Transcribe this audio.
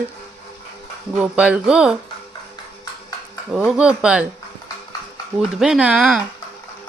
গোপাল গো, ও গোপাল, উঠবে না?